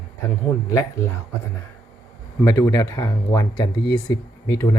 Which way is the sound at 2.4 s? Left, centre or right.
Centre.